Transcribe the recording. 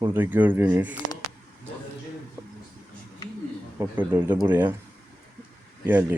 Burada gördüğünüz hoparlörü de buraya yerleştiriyoruz.